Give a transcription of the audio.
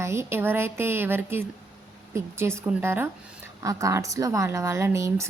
ఎవరైతే ఎవరికి పిక్ చేసుకుంటారో ఆ కార్డ్స్లో వాళ్ళ వాళ్ళ నేమ్స్.